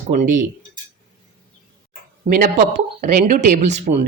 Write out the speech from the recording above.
మినప్పప్పు 2 టేబుల్ స్పూన్లు.